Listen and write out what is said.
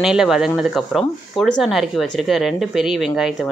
எண்ணெயில் வதங்கினதுக்கப்புறம் பொடுசாக நறுக்கி வச்சுருக்க 2 பெரிய வெங்காயத்தை.